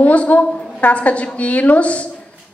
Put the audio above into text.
Musgo, casca de pinus.